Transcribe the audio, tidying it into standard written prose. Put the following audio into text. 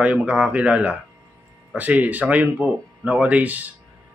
Tayo magkakakilala. Kasi sa ngayon po, nowadays,